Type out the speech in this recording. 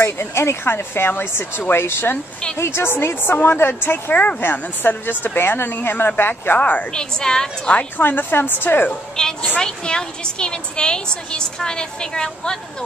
In any kind of family situation, he just needs someone to take care of him instead of just abandoning him in a backyard. Exactly. I'd climb the fence too. And right now, he just came in today, so he's kind of figuring out what in the